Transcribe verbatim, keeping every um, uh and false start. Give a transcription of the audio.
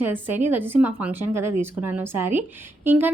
చేసేయండి. ఇది వచ్చేసి మా ఫంక్షన్ కదా తీసుకున్నాను శారీ. ఇంకా.